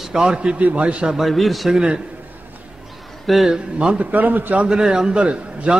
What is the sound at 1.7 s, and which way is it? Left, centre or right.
Speech, centre.